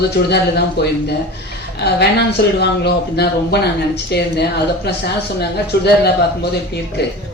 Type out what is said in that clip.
சுடிதாரில் தான் போயிருந்தேன். வேணாம்னு சொல்லிடுவாங்களோ அப்படின்னு தான் ரொம்ப நான் நினச்சிட்டே இருந்தேன். அதுக்கப்புறம் சார் சொன்னாங்க, சுடிதாரில் பார்க்கும்போது எப்படி இருக்கு?